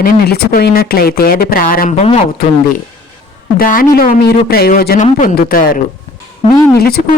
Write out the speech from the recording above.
నిలిచిపోయినట్లయితే అది ప్రారంభం అవుతుంది. దానిలో మీరు ప్రయోజనం పొందుతారు. మీ నిలిచిపోయిన.